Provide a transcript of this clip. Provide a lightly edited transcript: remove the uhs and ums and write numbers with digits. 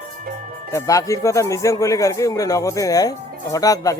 তা বাকির কথা মিসেং করলে আর কি আমরা নগদে নেয়, হঠাৎ বাকি।